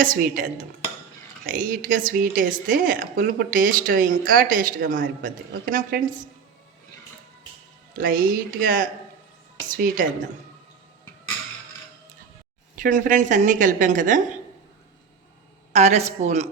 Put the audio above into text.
Sweet వేద్దాం. లైట్గా sweet వేస్తే ఆ పులుపు టేస్ట్ ఇంకా టేస్ట్గా మారిపోద్ది. ఓకేనా ఫ్రెండ్స్? లైట్గా స్వీట్ వేద్దాం. చూడండి ఫ్రెండ్స్, అన్నీ కలిపాం కదా. అర స్పూన్.